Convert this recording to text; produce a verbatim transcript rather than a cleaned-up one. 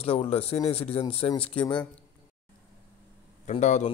உள்ள senior citizen savings scheme. ரெண்டாவது வந்து.